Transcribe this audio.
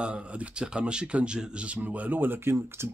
هذيك الثقة ماشي كانت جات من والو، ولكن كنت.